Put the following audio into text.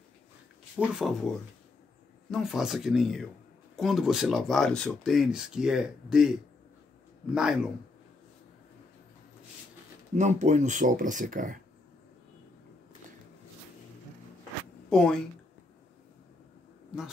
Por favor, não faça que nem eu. Quando você lavar o seu tênis, que é de nylon, não põe no sol para secar. Põe na